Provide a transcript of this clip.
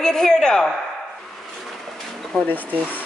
Get here though. What is this?